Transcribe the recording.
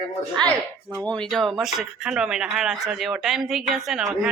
આયો મમ્મી જો મરચી ખાંડવા માંડ્યા. 6:30 જેવો ટાઈમ થઈ ગયો છે ને હવે.